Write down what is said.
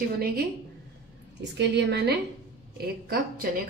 बनेगी। इसके लिए मैंने 1 कप चने।